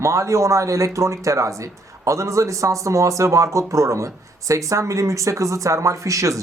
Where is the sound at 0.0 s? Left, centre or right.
Right.